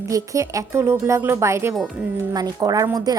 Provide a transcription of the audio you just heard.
দেখে এত লোভ লাগলো বাইরে মানে কড়ার মধ্যে।